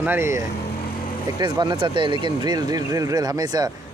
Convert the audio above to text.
बना रही है, एक्ट्रेस बनना चाहते हैं, लेकिन reel, reel, reel, reel हमेशा।